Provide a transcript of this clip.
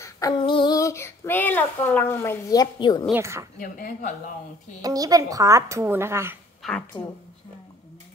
อันนี้แม่เรากำลังมาเย็บอยู่เนี่ยค่ะ เดี๋ยวแม่ขอลองที่ อันนี้เป็น part 2 นะคะ part 2 ใช่เดี๋ยวแม่